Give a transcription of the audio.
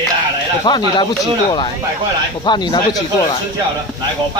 我怕你来不及过来，我怕你来不及过来。来500。